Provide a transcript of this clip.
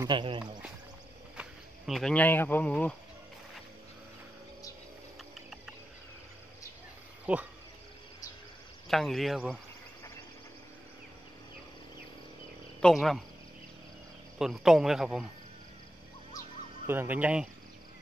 ใหญ่เลยครับ นี่ก็ใหญ่ครับผม โอ้ จังอีหลีครับผม ตรงนำ ต้นตรงเลยครับผม ตัวนั้นก็ใหญ่